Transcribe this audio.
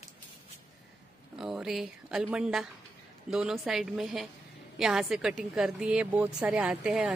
और ये अलमंडा दोनों साइड में है, यहाँ से कटिंग कर दी है, बहुत सारे आते हैं।